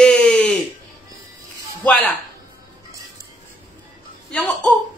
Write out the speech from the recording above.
Voilà. Yango oh.